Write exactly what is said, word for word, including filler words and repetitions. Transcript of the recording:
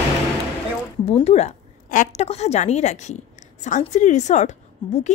বন্ধুরা, একটা কথা জানিয়ে রাখি, Sun City resort booking.